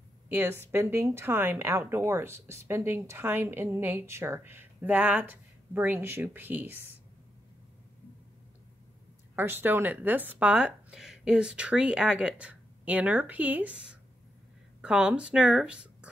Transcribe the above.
Is spending time outdoors, spending time in nature. That brings you peace. Our stone at this spot is tree agate. Inner peace, calms nerves,